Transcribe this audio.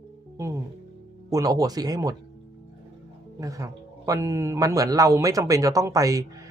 คุณอโหสิให้หมด นะครับมันเหมือนเราไม่จำเป็นจะต้องไป